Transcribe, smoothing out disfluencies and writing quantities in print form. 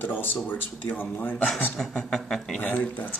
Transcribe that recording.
That also works with the online system. Yeah. I think that's